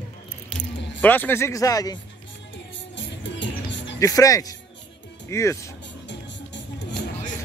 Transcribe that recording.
Próximo é zigue-zague, hein? De frente. Isso.